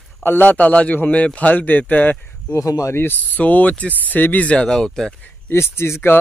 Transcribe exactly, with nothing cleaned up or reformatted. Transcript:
अल्लाह ताला जो हमें फल देता है वो हमारी सोच से भी ज़्यादा होता है। इस चीज़ का।